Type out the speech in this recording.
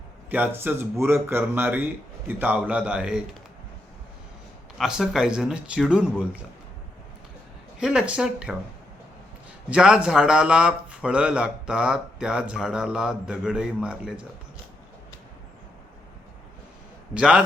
त्याचंच बुरं करणारी तिथं अवलाद आहे, असं काही जण चिडून बोलतात. हे लक्षात ठेवा, ज्या झाडाला फळं लागतात त्या झाडाला दगडही मारले जातात. ज्या